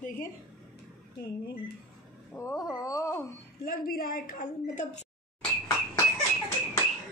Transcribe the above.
देखिए। ओहो, लग भी रहा है काल, मतलब।